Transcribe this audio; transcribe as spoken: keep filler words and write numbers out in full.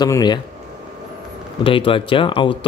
Teman-teman ya. Udah itu aja auto.